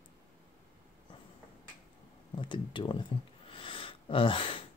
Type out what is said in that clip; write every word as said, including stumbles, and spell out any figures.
That didn't do anything. Uh,